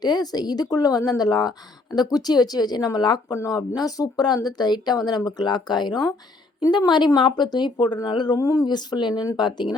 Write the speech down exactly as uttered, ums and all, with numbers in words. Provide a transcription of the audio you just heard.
So இதுக்குள்ளே வந்து அந்த லா அந்த குச்சியை வச்சு வச்சு நம்ம லாக் பண்ணோம் அப்படின்னா சூப்பராக வந்து டைட்டாக வந்து நமக்கு லாக் ஆயிரும். இந்த மாதிரி மாப்பிள்ளை துணி போடுறதுனால ரொம்ப யூஸ்ஃபுல் என்னென்னு பார்த்தீங்கன்னா.